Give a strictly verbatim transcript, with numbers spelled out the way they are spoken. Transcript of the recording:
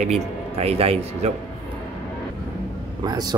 Pin, thay dây sử dụng. Mã số.